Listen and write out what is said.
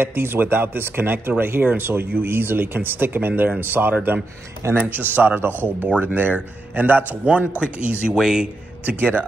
Get these without this connector right here, and so you easily can stick them in there and solder them, and then just solder the whole board in there. And that's one quick, easy way to get